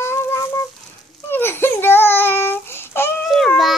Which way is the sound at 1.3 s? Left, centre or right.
Left.